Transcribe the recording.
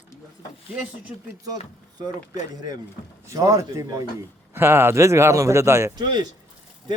1545 гривень. Чорти мої. Ха, дивись, як гарно виглядає. Чуєш? Ти